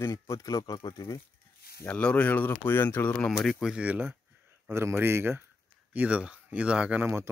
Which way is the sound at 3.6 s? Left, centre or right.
Centre.